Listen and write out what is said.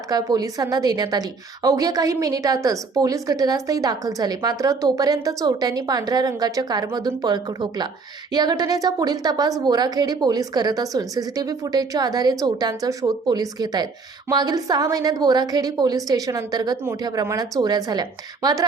तात्काळ पोलिसांना देण्यात आली. अवघ्या काही मिनिटातच पोलीस घटनास्थळी दाखल झाले. मात्र तोपर्यंत चोरट्यांनी पांढऱ्या रंगाच्या कारमधून पळ ठोकला. या घटनेचा पुढील तपास बोराखेडी पोलीस करत असून सीसीटीव्ही फुटेजच्या आधारे चोरट्यांचा शोध पोलीस घेत आहेत. मागील 6 महिन्यात बोराखेडी पोलीस स्टेशन अंतर्गत मोठ्या प्रमाणात चोऱ्या झाल्या. मात्र